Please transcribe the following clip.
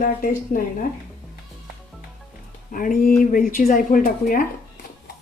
Taste नाही येणार. आणि वेलची जायफळ टाकूया.